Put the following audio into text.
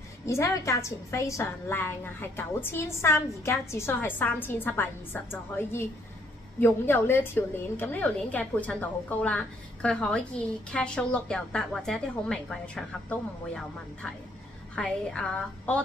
而且佢價錢非常靚啊，係9300，而家只需係3720就可以擁有呢一條鏈。咁呢條鏈嘅配襯度好高啦，佢可以 casual look 又得，或者一啲好名貴嘅場合都唔會有問題。係啊。